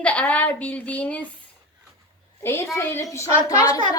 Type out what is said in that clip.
De eğer bildiğiniz airfryer'le pişen Arkadaşlar. tarifler.